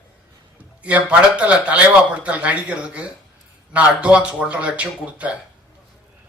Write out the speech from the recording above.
என் படத்தில், தலைவா படத்தில் நடிக்கிறதுக்கு நான் அட்வான்ஸ் 1.5 லட்சம் கொடுத்தேன்.